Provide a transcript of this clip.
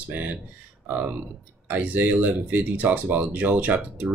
Man. Isaiah 11:50 talks about Joel chapter 3.